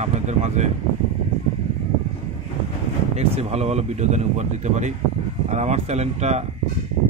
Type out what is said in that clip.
আপনাদের মাঝে এর চেয়ে ভালো ভালো ভিডিও যেন উপহার দিতে পারি। আর আমার চ্যানেলটা।